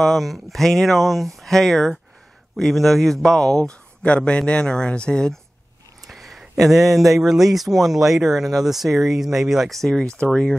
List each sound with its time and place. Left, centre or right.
0.0 s speech: centre
6.0 s a sound: centre
7.2 s speech: centre
9.7 s speech: centre